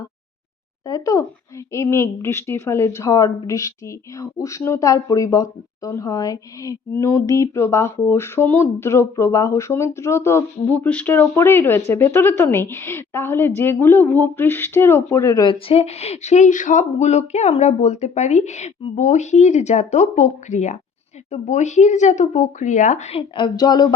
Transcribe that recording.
তাই তো? এই মেঘ বৃষ্টির ফলে ঝড় বৃষ্টি, উষ্ণতার পরিবর্তন হয়, নদী প্রবাহ, সমুদ্র প্রবাহ। সমুদ্র তো ভূপৃষ্ঠের ওপরেই রয়েছে, ভেতরে তো নেই। তাহলে যেগুলো ভূপৃষ্ঠের ওপরে রয়েছে সেই সবগুলোকে আমরা বলতে পারি বহির্জাত প্রক্রিয়া। তো বহির্জাত প্রক্রিয়া জলবায়ু।